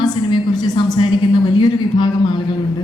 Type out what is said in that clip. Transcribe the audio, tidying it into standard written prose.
ആ സിനിമയെക്കുറിച്ച് സംസാരിക്കുന്ന വലിയൊരു വിഭാഗം ആളുകളുണ്ട്.